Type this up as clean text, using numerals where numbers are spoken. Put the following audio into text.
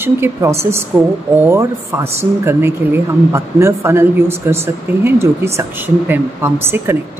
के प्रोसेस को और फासन करने के लिए हम Buckner funnel use कर सकते हैं जो कि सक्शन पंप से कनेक्टेड।